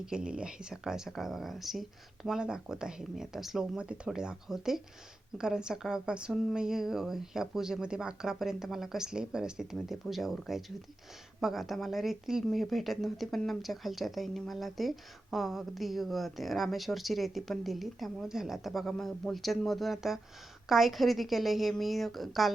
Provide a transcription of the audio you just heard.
केलेली आहे सकाळ सकाळ. बघा अशी तुम्हाला दाखवत आहे मी आता स्लोमध्ये थोडे दाखवते, कारण सकाळपासून मी ह्या पूजेमध्ये 11पर्यंत मला कसल्याही परिस्थितीमध्ये पूजा उरकायची होती. बघा आता मला रेती मी भेटत नव्हती, पण आमच्या खालच्या ताईंनी मला ते अगदी ते रामेश्वरची रेती पण दिली, त्यामुळं झालं. आता बघा मग मुलचंदमधून आता काय खरेदी केलं हे मी काल.